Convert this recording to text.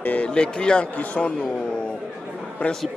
Les clients qui sont nos principaux.